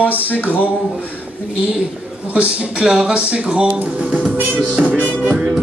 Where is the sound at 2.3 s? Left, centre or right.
Centre.